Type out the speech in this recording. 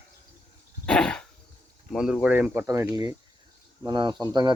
మందులు కూడా ఏం కొట్టం వీటికి, మన సొంతంగా.